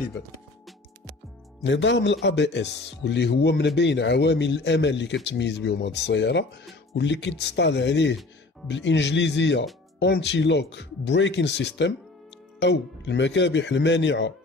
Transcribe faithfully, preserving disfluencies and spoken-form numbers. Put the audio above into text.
نظام ال ABS واللي هو من بين عوامل الأمان اللي كتميز بهم هذه السيارة، واللي كيتصطلح عليه بالإنجليزية anti-lock braking system أو المكابح المانعة.